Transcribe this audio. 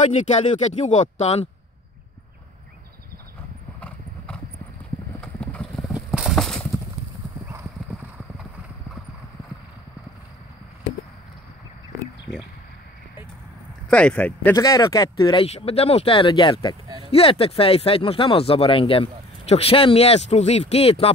Hagyni kell őket nyugodtan. Jó. Fejfejt. De csak erre a kettőre is, de most erre gyertek. Jöhettek fejfejt, most nem az zavar engem. Csak semmi exkluzív, két nap.